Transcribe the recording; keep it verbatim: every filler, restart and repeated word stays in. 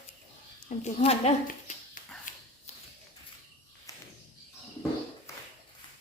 มันจุฮ้อนเด้อ.